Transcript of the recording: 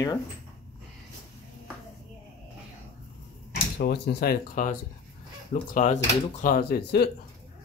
Mirror. So what's inside the closet? Lub closet, lub closet xwb.